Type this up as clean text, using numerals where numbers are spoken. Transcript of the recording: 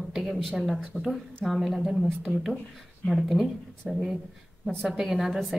ಒಟ್ಟಿಗೆ ವಿಷಲ್ ಹಾಕ್ಸ್ಬಿಟ್ಟು ಆಮೇಲೆ ಅದನ್ನು ಮಸ್ತ್ಬಿಟ್ಟು ಮಾಡ್ತೀನಿ. ಸರಿ, ಮತ್ತು ಸೊಪ್ಪಿಗೆ ಏನಾದರೂ.